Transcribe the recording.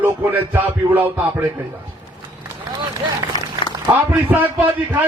લોકોને ચા પીવડાવતા આપણે કર્યા છે. આપણી શાકભાજી ખાઈ.